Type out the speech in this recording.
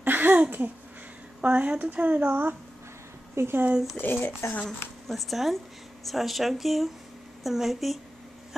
Okay. Well, I had to turn it off because it was done. So I showed you the movie.